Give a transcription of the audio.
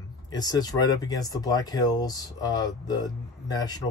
It sits right up against the Black Hills, the National